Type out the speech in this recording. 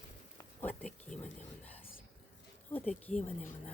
Отакі вони у нас. Отакі вони у нас.